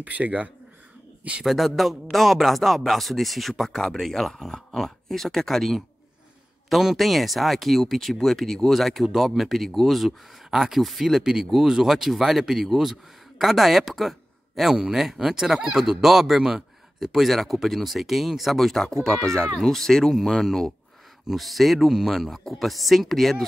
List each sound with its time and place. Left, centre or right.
0.0 s speech: right
1.4 s speech: centre
19.2 s speech: centre